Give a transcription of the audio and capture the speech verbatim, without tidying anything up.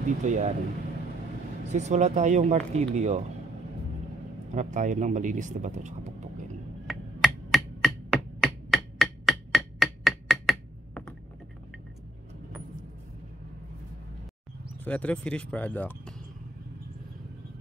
Dito yan. Since wala tayong martilyo, hanap tayo ng malinis na bato tsaka pukpukin. So ito yung finished product.